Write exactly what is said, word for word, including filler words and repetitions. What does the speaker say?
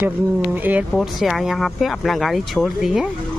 जब एयरपोर्ट से आए यहाँ पे अपना गाड़ी छोड़ दिए।